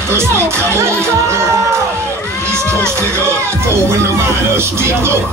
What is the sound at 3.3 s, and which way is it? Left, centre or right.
Music, right.